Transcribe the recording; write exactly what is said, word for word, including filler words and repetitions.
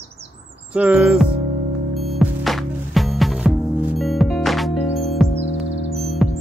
Tschüss.